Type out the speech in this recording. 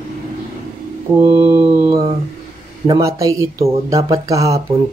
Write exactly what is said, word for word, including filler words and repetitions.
Kung uh, namatay ito, dapat kahapon.